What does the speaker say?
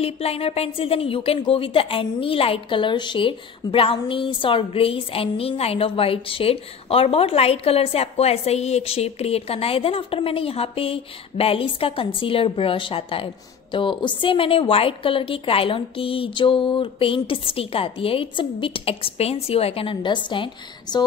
Lip liner pencil, then you can go with any light colour shade, brownish और greyish, any kind of white shade. और बहुत light colour से आपको ऐसा ही एक शेप क्रिएट करना है। Then after मैंने यहाँ पे बेलीज का कंसीलर ब्रश आता है, तो उससे मैंने वाइट कलर की क्रायोलान की जो पेंट स्टिक आती है, it's a bit expensive, I can understand. So.